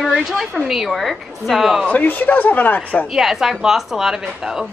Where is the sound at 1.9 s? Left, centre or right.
Left.